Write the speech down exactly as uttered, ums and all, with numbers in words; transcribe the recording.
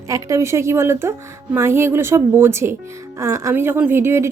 একটা বিষয় কি বলতো, মাহি এগুলো সব বোঝে। আমি যখন ভিডিও এডিট।